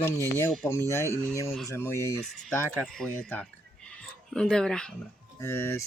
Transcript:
Mnie nie upominaj i mi nie mów, że moje jest tak, a twoje tak. No dobra. Dobra.